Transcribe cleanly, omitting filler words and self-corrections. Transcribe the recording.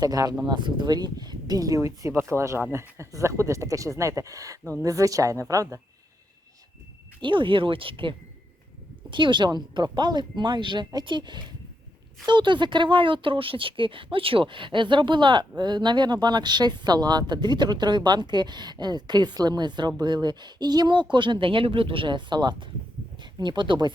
Так гарно у нас у дворі білі оці баклажани. Заходиш, таке ще, знаєте, ну, незвичайне, правда? І огірочки. Ті вже он пропали майже, а ті. Ну, то закриваю трошечки. Ну що, зробила, навірно, банок 6 салата, 2 3 банки кислими зробили. І їмо кожен день. Я люблю дуже салат. Мені подобається.